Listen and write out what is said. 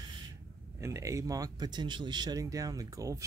And AMOC potentially shutting down the Gulf.